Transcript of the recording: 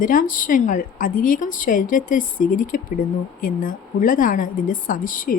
മധുരാംശങ്ങൾ അതിവേഗം ശരീരത്തിൽ സ്വീകരിക്കപ്പെടുന്നു എന്ന് ഉള്ളതാണ് ഇതിൻ്റെ സവിശേഷത.